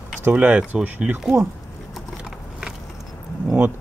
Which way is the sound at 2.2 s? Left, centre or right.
Centre.